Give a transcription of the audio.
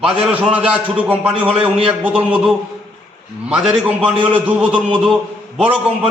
বাজারে শোনা যায় ছোটো কোম্পানি হলে উনি এক বোতল মধু, মাঝারি কোম্পানি হলে দু বোতল মধু, বড় কোম্পানি।